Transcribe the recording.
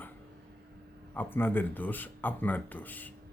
আপনাদের দোষ, আপনার দোষ।